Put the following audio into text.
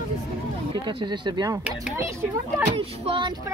Che cazzo esiste abbiamo? Fixe, vou estar nos fones.